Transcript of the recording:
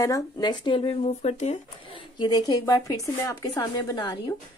है ना। Next nail पे मूव करते हैं। ये देखिए एक बार फिर से मैं आपके सामने बना रही हूँ।